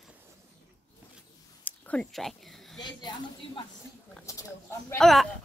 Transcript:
Country. Alright.